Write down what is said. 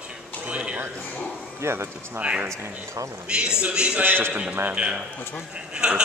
Yeah, it's not a rare game. Common. It's just in demand, yeah. Which one?